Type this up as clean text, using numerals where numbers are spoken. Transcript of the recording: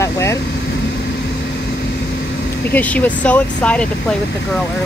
That went. Because she was so excited to play with the girl earlier.